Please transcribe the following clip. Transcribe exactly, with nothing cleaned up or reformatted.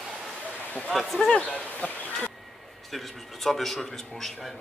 Stigli smo ispred sobe, još uvijek nismo ušli. Ajde.